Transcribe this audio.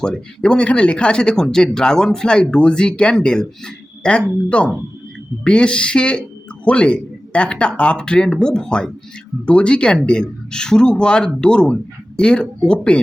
করে। এবং এখানে লেখা আছে দেখুন যে dragon fly doji candle একদম বেশি হলে একটা up trend move হয়। ডোজি ক্যান্ডেল শুরু হওয়ার দরুন এর ওপেন।